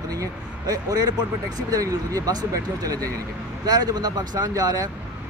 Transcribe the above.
नहीं है और एयरपोर्ट पर टैक्सी पर जाने की ज़रूरत नहीं है, बस में बैठे और चले जाइए। यानी कि ज़ाहिर है जो बंदा पाकिस्तान जा रहा है।